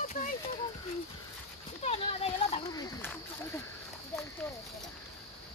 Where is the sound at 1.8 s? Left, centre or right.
Left.